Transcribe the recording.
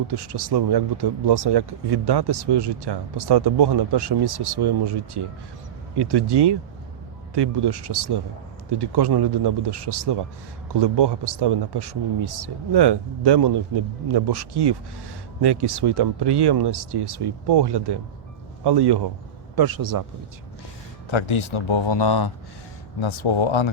Бути щасливим, як бути благословенним, як віддати своє життя, поставити Бога на перше місце в своєму житті. І тоді ти будеш щасливий. Тоді кожна людина буде щаслива, коли Бога поставить на першому місці. Не демонів, не божків, не якісь свої там приємності, свої погляди, але Його. Перша заповідь. Так, дійсно, бо вона на слово.